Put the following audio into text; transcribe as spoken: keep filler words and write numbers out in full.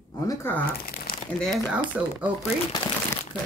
on the cob. And there's also okra. Cut.